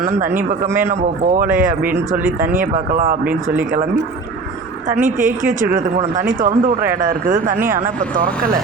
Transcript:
இன்னும் தண்ணி பக்கமே நம்ம போகலையே அப்படின்னு சொல்லி தண்ணியை பார்க்கலாம் அப்படின்னு சொல்லி கிளம்பி தண்ணி தேக்கி வச்சுக்கிறதுக்கு போனோம். தண்ணி திறந்து விட்ற இடம் இருக்குது. தண்ணி ஆனால் இப்போ திறக்கலை.